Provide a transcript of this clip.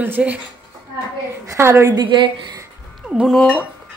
চলছে। আর ওইদিকে বুনো।